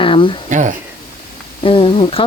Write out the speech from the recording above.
าม เออ เออ เขา